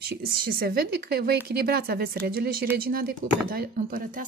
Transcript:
Și se vede că vă echilibrați, aveți regele și regina de cupe, da? Împărăteasa.